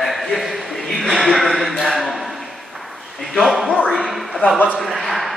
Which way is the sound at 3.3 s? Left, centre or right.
Centre.